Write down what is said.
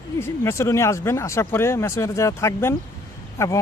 Macedonia আসবেন, আসার পরে মেসিডোনিয়াতে যারা থাকবেন এবং